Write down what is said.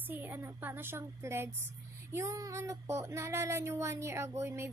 Kasi ano, paano siyang threads. Yung ano po, naalala nyo 1 year ago in my